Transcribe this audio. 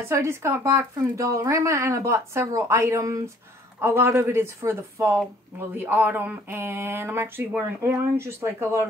So I just got back from Dollorama and I bought several items. A lot of it is for the fall, well, the autumn, and I'm actually wearing orange, just like a lot